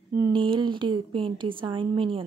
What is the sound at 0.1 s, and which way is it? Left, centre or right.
A woman's voice, centre.